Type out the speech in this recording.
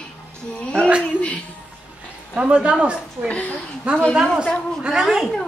¿Quién? Vamos, vamos. Vamos, vamos. Hágale.